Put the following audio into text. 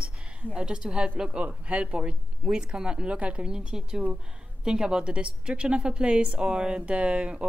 just to help or with local community to think about the destruction of a place or the.